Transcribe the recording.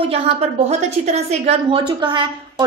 यहाँ पर बहुत अच्छी तरह से गर्म हो चुका है और।